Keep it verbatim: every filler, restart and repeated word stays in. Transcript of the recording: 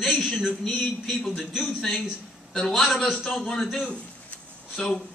Nation who need people to do things that a lot of us don't want to do. So.